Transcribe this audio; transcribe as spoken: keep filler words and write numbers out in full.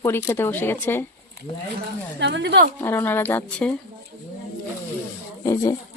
পরি খেতে বসে গেছে আর ওনারা যাচ্ছে। এই যে।